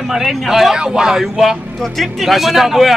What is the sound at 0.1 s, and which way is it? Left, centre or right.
Speech, centre.